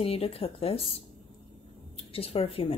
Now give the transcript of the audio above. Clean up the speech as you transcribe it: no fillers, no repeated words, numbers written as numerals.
Continue to cook this just for a few minutes.